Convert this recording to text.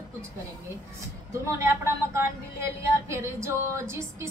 कुछ करेंगे। तो उन्होंने अपना मकान भी ले लिया। फिर जो जिसकी।